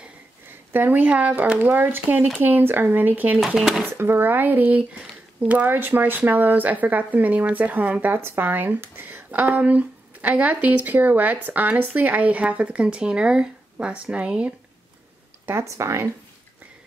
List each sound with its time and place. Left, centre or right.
0.5 s speech: right
3.3 s speech: centre
3.8 s speech: right
15.4 s speech: right